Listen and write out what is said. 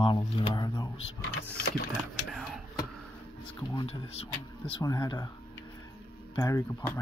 Models there are of those, but let's skip that for now. Let's go on to this one. This one had a battery compartment.